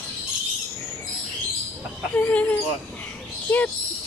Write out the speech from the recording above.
What? Cute.